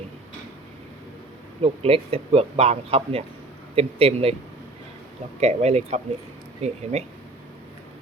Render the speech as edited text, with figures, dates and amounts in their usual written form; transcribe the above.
ลูกเล็กแต่เปลือกบางครับเนี่ย เต็มๆเลย เราแกะไว้เลยครับนี่นี่เห็นไหม